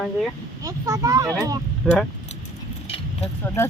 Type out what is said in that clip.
110. 110.